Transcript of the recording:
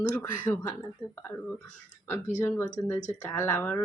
করে বানাতে পারবো। আমার ভীষণ পছন্দ হয়েছে। কাল আবারও।